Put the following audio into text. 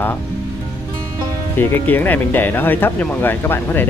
Đó. Thì cái kiếng này mình để nó hơi thấp nha mọi người, các bạn có thể.